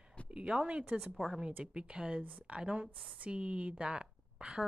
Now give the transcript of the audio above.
Y'all need to support her music because I don't see that her.